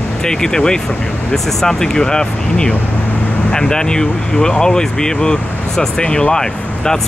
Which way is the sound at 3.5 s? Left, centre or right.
Centre.